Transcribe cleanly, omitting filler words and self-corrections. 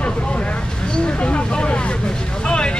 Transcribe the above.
好的。